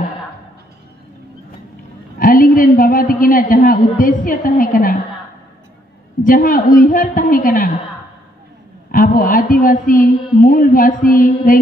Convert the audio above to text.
ᱟᱹᱞᱤᱧ ᱨᱮᱱ ᱵᱟᱵᱟ ᱛᱤᱠᱤᱱᱟᱜ ᱡᱟᱦᱟᱸ ᱩᱫᱽᱫᱮᱥᱥᱚ ᱛᱟᱦᱮᱸ ᱠᱟᱱᱟ, ᱡᱟᱦᱟᱸ ᱩᱭᱦᱟᱹᱨ ᱛᱟᱦᱮᱸ ᱠᱟᱱᱟ, ᱟᱵᱚ ᱟᱹᱫᱤᱵᱟᱹᱥᱤ ᱢᱩᱞᱵᱟᱥᱤ।